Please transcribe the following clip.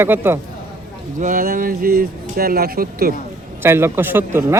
কত? জোড়া দাম 4,70,000। 4,70,000 না?